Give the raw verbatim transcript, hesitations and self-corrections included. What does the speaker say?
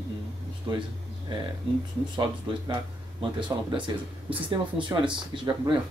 Um, os dois, é, um, um só dos dois para manter a sua lâmpada acesa. O sistema funciona se você tiver com problema?